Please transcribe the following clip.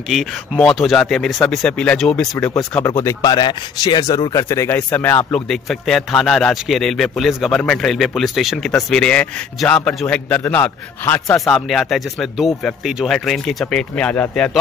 की मौत हो जाती है। मेरी सभी से अपील है जो भी इस वीडियो को, इस खबर को देख पा रहा है, शेयर जरूर करते रहेगा। इस समय आप लोग देख सकते हैं थाना राजकीय railway police, government railway police station की तस्वीरें हैं, जहां पर जो है एक दर्दनाक हादसा सामने आता है जिसमें दो व्यक्ति जो है ट्रेन की चपेट में आ जाते हैं। तो।